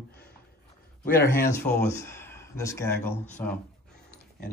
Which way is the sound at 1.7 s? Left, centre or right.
Centre.